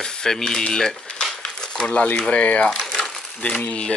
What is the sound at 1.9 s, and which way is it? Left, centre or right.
Speech, left.